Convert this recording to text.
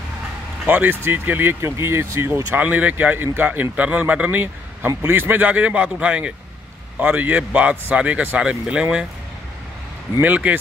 और इस चीज़ के लिए, क्योंकि ये इस चीज़ को उछाल नहीं रहे, क्या इनका इंटरनल मैटर नहीं है? हम पुलिस में जाके ये बात उठाएंगे। और ये बात सारे के सारे मिले हुए हैं, मिल के।